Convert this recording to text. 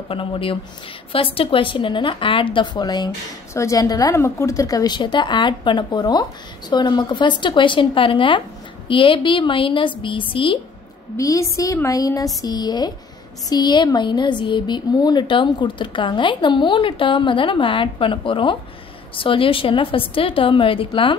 பண்ண முடியும்? First question என்னென்னா, add the following. So ஜென்ரலாக நம்ம கொடுத்துருக்க விஷயத்த ஆட் பண்ண போகிறோம். ஸோ நமக்கு ஃபஸ்ட்டு கொஷின் பாருங்கள், AB minus BC, BC minus CA, CA minus AB, மூணு டேர்ம் கொடுத்துருக்காங்க. இந்த மூணு டேர்மை தான் நம்ம ஆட் பண்ண போகிறோம். சொல்யூஷனில் ஃபஸ்ட்டு டேர்ம் எழுதிக்கலாம்.